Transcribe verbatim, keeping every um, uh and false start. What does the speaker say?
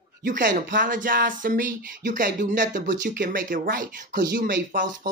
You can't apologize to me. You can't do nothing, but you can make it right because you made false posts.